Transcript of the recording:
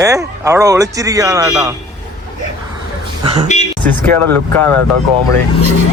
അവിടെ ഒളിച്ചിരിക്കുകയാണ് കേട്ടോ. സിസ്കയുടെ ലുക്കാണ് കേട്ടോ കോമഡി.